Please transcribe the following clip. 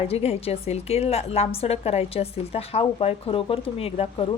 काळजी घ्यायची असेल, केस लांबसडक करायचे असतील तर हा उपाय खरोखर तुम्ही एकदा करून.